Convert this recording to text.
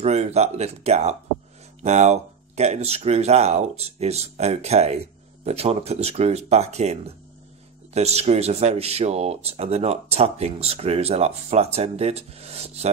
Through that little gap. Now, getting the screws out is okay, but trying to put the screws back in, the screws are very short and they're not tapping screws, they're like flat-ended. So